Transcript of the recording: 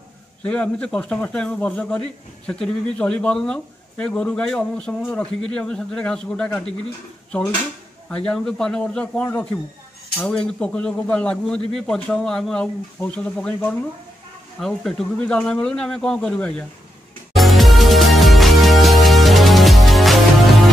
ସେ ଏମିତି କଷ୍ଟମଷ୍ଟେ ଆମେ ବର୍ଜ କରି ସେଥିରେ ବି ଚଳିପାରୁନାହୁଁ। ଏ ଗୋରୁ ଗାଈ ଅମୁକ ସମୁକ ରଖିକିରି ଆମେ ସେଥିରେ ଘାସ କୁଟା କାଟିକିରି ଚଳୁଛୁ ଆଜ୍ଞା। ଆମେ ପାନ ବର୍ଜ କ'ଣ ରଖିବୁ? ଆଉ ଏମିତି ପୋକ ଜୋକ ଲାଗୁଛନ୍ତି ବି, ପରିଶ୍ରମ ଆମେ ଆଉ ଔଷଧ ପକାଇ ପାରୁନୁ, ଆଉ ପେଟକୁ ବି ଦାନା ମିଳୁନି। ଆମେ କ'ଣ କରିବୁ ଆଜ୍ଞା?